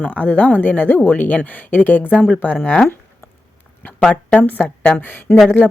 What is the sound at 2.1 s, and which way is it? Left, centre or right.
Speech, left.